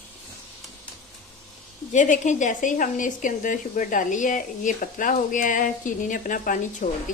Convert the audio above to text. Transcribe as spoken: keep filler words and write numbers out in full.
ये देखें, जैसे ही हमने इसके अंदर शुगर डाली है ये पतला हो गया है, चीनी ने अपना पानी छोड़ दिया।